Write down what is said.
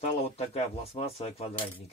Стала вот такая пластмассовая квадратненькая.